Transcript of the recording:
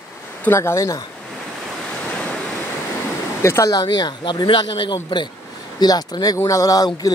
Es una cadena. Esta es la mía, la primera que me compré. Y la estrené con una dorada de 1,5 kilos.